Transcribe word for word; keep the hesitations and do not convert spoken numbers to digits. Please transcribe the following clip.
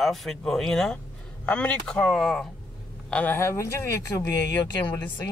Outfit, but you know, I'm in the car and I have it could be you can't really see.